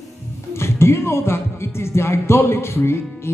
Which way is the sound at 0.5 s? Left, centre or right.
Left.